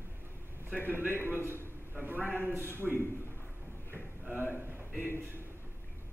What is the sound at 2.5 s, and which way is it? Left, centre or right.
Speech, right.